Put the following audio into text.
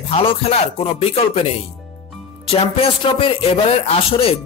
ভালো খেলার কোনো বিকল্প নেই। চ্যাম্পিয়ন্স ট্রফির এবারের আসরে।